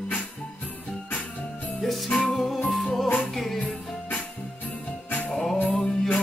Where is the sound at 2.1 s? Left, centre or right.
Centre.